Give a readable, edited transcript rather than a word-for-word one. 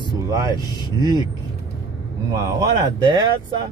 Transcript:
Isso lá é chique. Uma hora dessa.